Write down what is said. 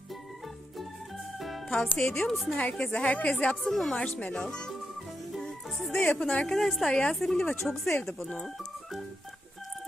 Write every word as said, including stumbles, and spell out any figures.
Tavsiye ediyor musun herkese? Herkes yapsın mı marshmallow? Siz de yapın arkadaşlar. Yasemin Liva çok sevdi bunu.